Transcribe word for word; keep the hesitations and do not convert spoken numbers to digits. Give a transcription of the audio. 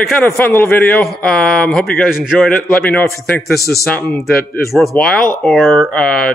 Kind of a fun little video. Um, hope you guys enjoyed it. Let me know if you think this is something that is worthwhile or uh,